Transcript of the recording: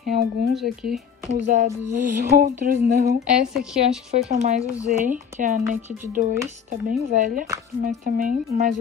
Tem alguns aqui usados, os outros não. Essa aqui eu acho que foi a que eu mais usei, que é a Naked 2, tá bem velha, mas também mais.